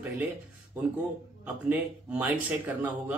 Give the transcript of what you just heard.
पहले उनको अपने माइंड सेट करना होगा।